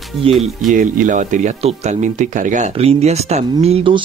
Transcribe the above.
Y la batería totalmente cargada. Rinde hasta 1200.